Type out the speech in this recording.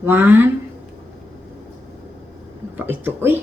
One. Ano pa ito, uy?